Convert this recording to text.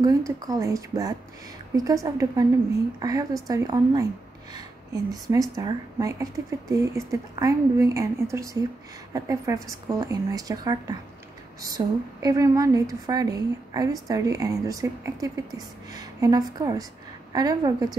Going to college, but because of the pandemic, I have to study online. In this semester, my activity is that I am doing an internship at a private school in West Jakarta. So, every Monday to Friday, I do study and internship activities. And of course, I don't forget to